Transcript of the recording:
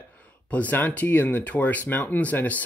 Pozanti in the Taurus Mountains and a